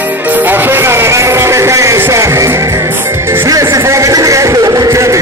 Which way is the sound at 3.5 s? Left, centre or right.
Right.